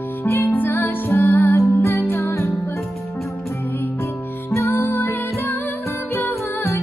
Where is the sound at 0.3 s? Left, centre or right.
Left.